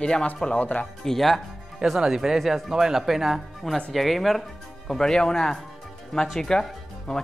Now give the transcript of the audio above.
Iría más por la otra. Y ya, esas son las diferencias. No valen la pena una silla gamer. Compraría una más chica.